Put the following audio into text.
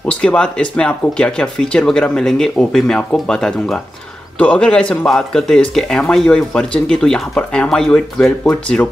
उसके बाद इसमें आपको क्या क्या फीचर वगैरह मिलेंगे वो भी मैं आपको बता दूंगा। तो अगर गाइस हम बात करते हैं इसके MIUI version की, तो यहाँ पर MIUI 12.0.